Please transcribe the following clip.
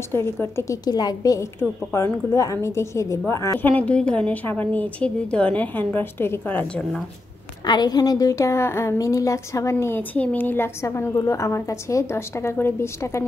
তৈরি করতে কি কি লাগবে একটু উপকরণগুলো আমি দেখিয়ে দেব। এখানে দুই ধরনের সাবান নিয়েছি, দুই ধরনের হ্যান্ড ওয়াশ তৈরি করার জন্য। আর এখানে দুইটা মিনি লাক্স সাবান নিয়েছি। মিনি লাক্স সাবানগুলো আমার কাছে 10 টাকা করে 20 টাকা।